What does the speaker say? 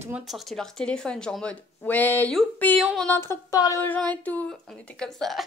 Tout le monde sortait leur téléphone, genre en mode ouais, youpi, on est en train de parler aux gens et tout. On était comme ça.